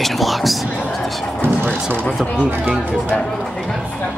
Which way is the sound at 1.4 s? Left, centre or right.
Right.